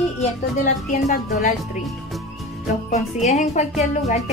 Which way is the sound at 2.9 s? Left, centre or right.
Centre.